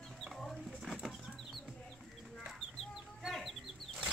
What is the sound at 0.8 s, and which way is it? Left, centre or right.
Bird flight, centre.